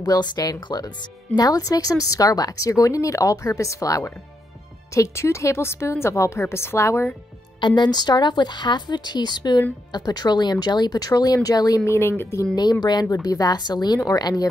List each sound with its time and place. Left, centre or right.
0.0 s a woman's voice: left
7.6 s speech: left
11.8 s a woman's voice: left
13.1 s speech: left